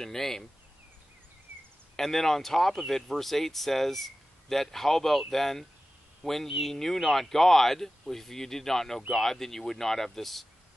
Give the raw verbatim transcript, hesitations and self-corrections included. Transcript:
Name. And then on top of it, verse eight says that how about then when ye knew not God, if you did not know God, then you would not have this.